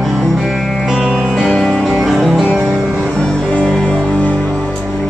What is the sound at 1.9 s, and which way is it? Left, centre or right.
Music, centre.